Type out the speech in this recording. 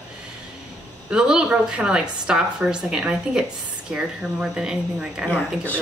The little girl kind of like stopped for a second, and I think it scared her more than anything. Like, I don't think it